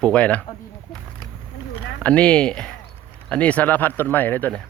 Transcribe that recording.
ปลูกไว้นะ เอาดินคุกมันอยู่น้ำ อันนี้สารพัดต้นไม้เลยตัวเนี้ย